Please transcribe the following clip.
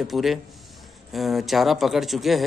पूरे चारा पकड़ चुके हैं।